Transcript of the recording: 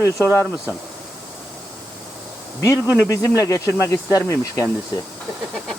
Sorar mısın? Bir günü bizimle geçirmek ister miymiş kendisi?